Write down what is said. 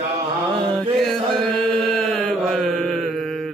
के सरवर।